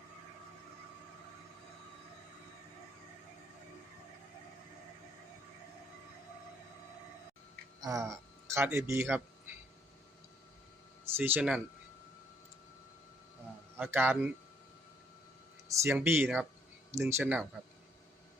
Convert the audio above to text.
Class AB ครับ 4 channel อาการเสียง B นะครับ1 channel ครับ